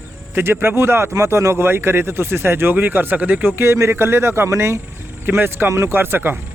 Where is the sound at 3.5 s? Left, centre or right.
Right.